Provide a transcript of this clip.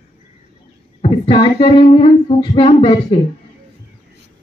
अब स्टार्ट करेंगे हम सूक्ष्म व्यायाम बैठ के।